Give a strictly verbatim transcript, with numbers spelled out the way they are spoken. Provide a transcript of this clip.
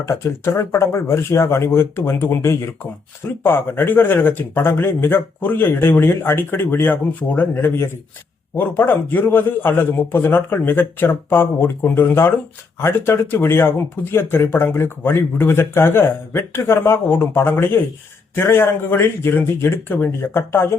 கட்டத்தில் திரைப்படங்கள் வரிசையாக அணிவகுத்து வந்து கொண்டே இருக்கும். குறிப்பாக நடிகர் திலகத்தின் படங்களே மிக குறுகிய இடைவெளியில் அடிக்கடி வெளியாகும் சூழல் நிலவியது. ஒரு படம் இருபது அல்லது முப்பது நாட்கள் மிகச் சிறப்பாக ஓடிக்கொண்டிருந்தாலும் அடுத்தடுத்து வெளியாகும் புதிய திரைப்படங்களுக்கு வழி விடுவதற்காக வெற்றிகரமாக ஓடும் படங்களையே திரையரங்குகளில் இருந்து எடுக்க வேண்டிய கட்டாயம்.